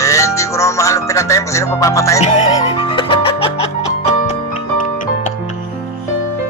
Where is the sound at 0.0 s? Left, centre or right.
Centre.